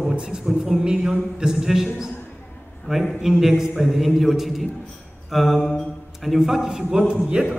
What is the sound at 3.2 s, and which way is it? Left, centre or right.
A man's voice, centre.